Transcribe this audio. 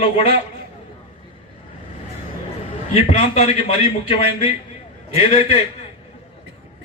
కూడా ఈ ప్రాంతానికి మరీ ముఖ్యమైనది ఏదైతే.